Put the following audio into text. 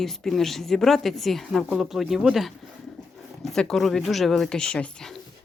Вспінеш зібрати ці навколоплодні води. Це корові дуже велике щастя.